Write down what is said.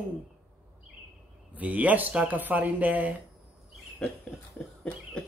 VS ta ka farin dɛ.